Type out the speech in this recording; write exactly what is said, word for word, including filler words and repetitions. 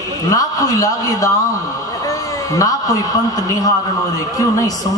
ना कोई लागे दाम, ना कोई पंथ निहारणो रे, क्यों नहीं सुन।